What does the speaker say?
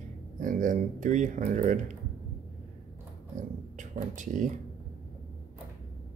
And then 320.